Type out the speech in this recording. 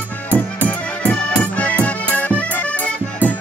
(no speech)